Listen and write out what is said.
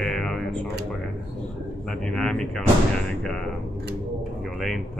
Vabbè, insomma, poi la dinamica è una dinamica violenta.